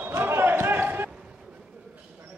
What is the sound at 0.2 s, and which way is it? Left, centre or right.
Basketball bounce, right.